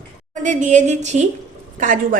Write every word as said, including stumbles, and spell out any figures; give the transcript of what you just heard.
মধ্যে দিয়ে দিচ্ছি কাজু।